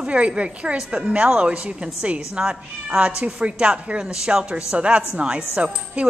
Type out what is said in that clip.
Very, very curious, but mellow, as you can see. He's not too freaked out here in the shelter, so that's nice. So he